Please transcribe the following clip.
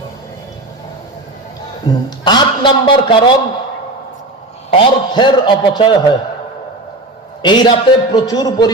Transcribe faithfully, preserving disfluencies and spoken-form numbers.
আট নাম্বার কারণ, অর্থের অপচয় হয়। এই রাতে প্রচুর।